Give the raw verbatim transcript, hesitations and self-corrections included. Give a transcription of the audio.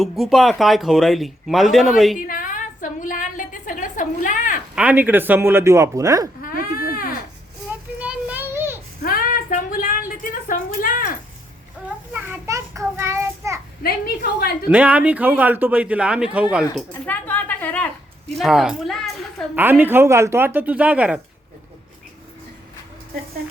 डुग्गू पा काय खाऊ राहिली, मला दे ना बाई. ती ना समूला आणलं ते सगळं समूला. आणि इकडे समूला देऊ आपण हा. हा हा समूला आणलं तिनं समूला. नाही, मी खाऊ घालतो. नाही, आम्ही खाऊ घालतो बाई तिला, आम्ही खाऊ घालतो. जातो आता घरात तिला. हा. समूला आणलं समूला. आम्ही खाऊ घालतो, आता तू जा घरात.